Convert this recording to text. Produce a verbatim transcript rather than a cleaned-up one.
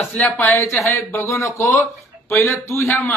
कसल्या पायाचे आहे बघू नको, पहिलं तू ह्या.